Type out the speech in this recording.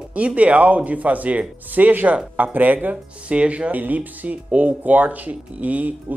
ideal de fazer, seja a prega, seja a elipse ou o corte e o